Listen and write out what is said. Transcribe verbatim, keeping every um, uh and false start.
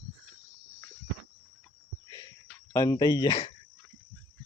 અંતાઈ ગયા.